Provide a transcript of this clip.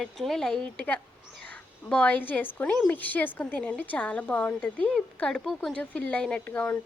లైట్గా బాయిల్ చేసుకుని మిక్స్ చేసుకుని తినండి, చాలా బాగుంటుంది. కడుపు కొంచెం ఫిల్ అయినట్టుగా ఉంటుంది.